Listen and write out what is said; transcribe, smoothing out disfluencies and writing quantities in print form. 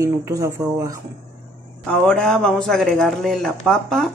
Minutos a fuego bajo. Ahora vamos a agregarle la papa.